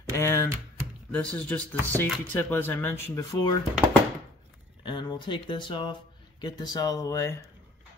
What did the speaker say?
And this is just the safety tip as I mentioned before. And we'll take this off, get this out of the way.